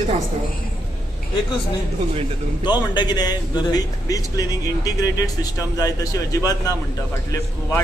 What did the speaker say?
कितें आसता? एकूच न्ही, 2 मिनटां. तो म्हणटा कितें, beach cleaning integrated system जाय तशी अजिबात ना म्हणटा. फाटले वाट.